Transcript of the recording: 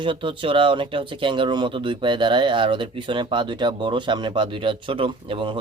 বিশেষত্ব হচ্ছে ওরা অনেকটা হচ্ছে ক্যাঙ্গারুর মতো দুই পায়ে দাঁড়ায়, আর ওদের পিছনে পা দুইটা বড়, সামনে পা দুইটা ছোট এবং।